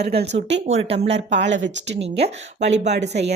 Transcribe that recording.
மலர்கள் சுட்டி ஒரு டம்ளர் பாலை வச்சுட்டு நீங்கள் வழிபாடு செய்ய.